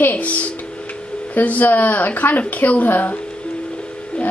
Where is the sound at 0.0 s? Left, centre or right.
Left.